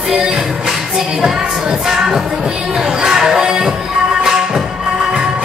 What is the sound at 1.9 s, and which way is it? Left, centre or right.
Music, centre.